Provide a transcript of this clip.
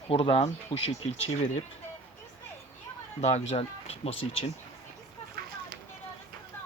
Buradan bu şekil çevirip daha güzel tutması için.